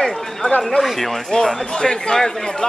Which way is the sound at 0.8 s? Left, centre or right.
Centre.